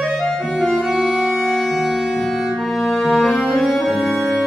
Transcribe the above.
(no speech)